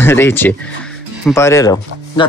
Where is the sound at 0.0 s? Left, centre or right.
Centre.